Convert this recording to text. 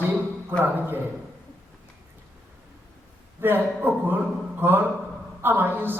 Kur'an-ı Kerim. Ve okur, kor ama insan.